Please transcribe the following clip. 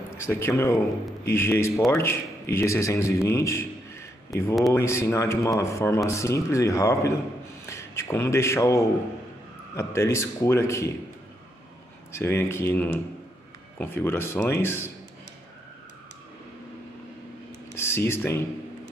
Esse daqui é o meu IG Sport, IG620, e vou ensinar de uma forma simples e rápida de como deixar a tela escura aqui. Você vem aqui no Configurações, System.